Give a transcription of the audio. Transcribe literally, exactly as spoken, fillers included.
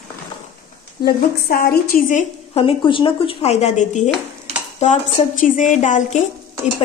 लगभग सारी चीज़ें हमें कुछ ना कुछ फ़ायदा देती है, तो आप सब चीज़ें डाल के।